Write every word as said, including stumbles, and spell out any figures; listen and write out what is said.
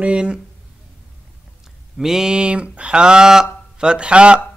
ميم حاء فتحة.